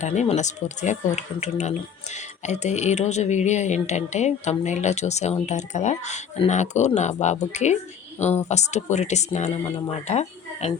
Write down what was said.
మనస్ఫూర్తిగా కోరుకుంటున్నాను. అయితే ఈరోజు వీడియో ఏంటంటే, తమ్నైల్లో చూసే ఉంటారు కదా, నాకు నా బాబుకి ఫస్ట్ పురిటి స్నానం అన్నమాట. అంటే.